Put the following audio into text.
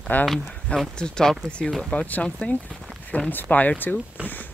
I want to talk with you about something. I feel inspired to.